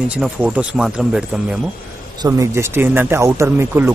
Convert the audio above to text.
సంబంధించిన ఫొటోస్ మాత్రం పెడతాం మేము. సో మీకు జస్ట్ ఏంటంటే అవుటర్ మీకు లుక్.